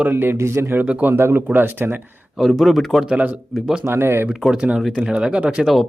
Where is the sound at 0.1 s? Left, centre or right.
Right.